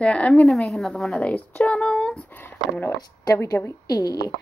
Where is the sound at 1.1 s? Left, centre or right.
Left.